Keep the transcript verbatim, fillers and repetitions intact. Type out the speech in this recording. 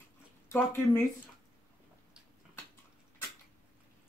Turkey meat.